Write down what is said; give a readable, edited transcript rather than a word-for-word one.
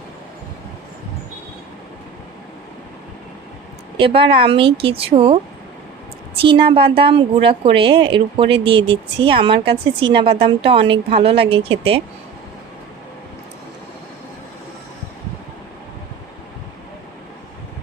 এবার আমি কিছু চীনা বাদাম গুঁড়া করে এর উপরে দিয়ে দিচ্ছি। আমার কাছে চীনা বাদামটা অনেক ভালো লাগে খেতে।